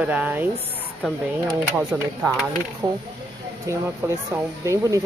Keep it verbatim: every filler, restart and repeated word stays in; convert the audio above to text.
Florais também, é um rosa metálico. Tem uma coleção bem bonita.